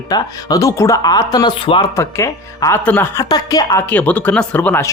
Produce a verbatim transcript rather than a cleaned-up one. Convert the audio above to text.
ಅದು ಕೂಡ ಆತನ ಸ್ವಾರ್ಥಕ್ಕೆ, ಆತನ ಹಠಕ್ಕೆ ಆಕೆಯ ಬದುಕನ್ನ ಸರ್ವನಾಶ.